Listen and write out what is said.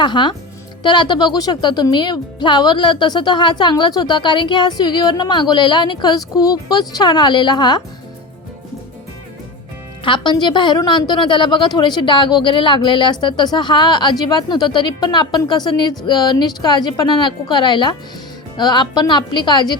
हा. तर आता बघू शकता तुम्ही फ्लावरला तसं तर हा चांगलाच होता, कारण की हा स्विगीवरनं मागवलेला आणि खरंच खूपच छान आलेला हा. आपण जे बाहेरून आणतो ना त्याला बघा थोडेसे डाग वगैरे लागलेले असतात, तसं हा अजिबात नव्हता. तरी पण आपण कसं निष्काळजीपणा नको करायला, आपण आपली काळजी.